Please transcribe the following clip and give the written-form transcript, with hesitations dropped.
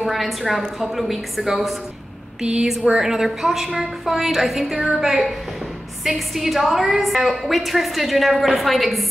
Over on Instagram a couple of weeks ago. These were another Poshmark find. I think they were about $60. Now with thrifted, you're never going to find